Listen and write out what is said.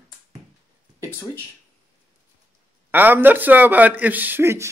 Ipswich? I'm not sure about Ipswich.